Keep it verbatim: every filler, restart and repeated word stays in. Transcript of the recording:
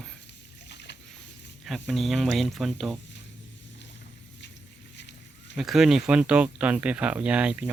หากวันนี้ยังบ่เห็นฝนตก เมื่อคืนนี้ฝนตกตอนไปเฝ้ายายพี่น้อง.